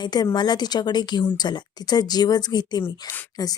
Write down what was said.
नाहीतर मला तिच्याकडे घेऊन चला, तिचा जीवच घेते मी, असे.